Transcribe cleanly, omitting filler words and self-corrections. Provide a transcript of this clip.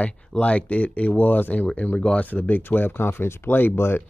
like it was in regards to the Big 12 conference play. But